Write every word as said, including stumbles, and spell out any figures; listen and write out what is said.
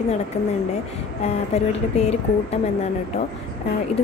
നടക്കുന്നുണ്ട്. പരിപാടിയുടെ പേര് കൂട്ടം എന്നാണ് കേട്ടോ. ഇത്.